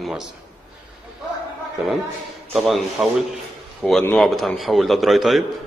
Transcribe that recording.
الموزع. تمام. طبعا المحول هو النوع بتاع المحول ده dry type.